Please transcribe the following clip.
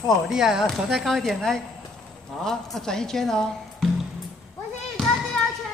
哦，厉害啊！手再高一点，来，好，要转一圈哦。不是，这第二圈。